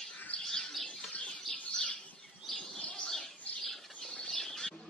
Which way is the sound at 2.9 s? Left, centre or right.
Centre.